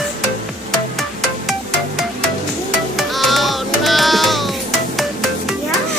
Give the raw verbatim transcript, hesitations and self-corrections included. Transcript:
Oh no! Yeah.